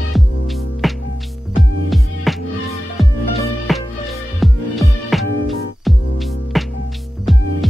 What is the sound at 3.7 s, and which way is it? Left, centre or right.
Music, centre.